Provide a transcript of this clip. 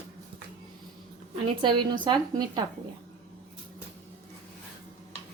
आणि चवीनुसार मीठ टाकूया.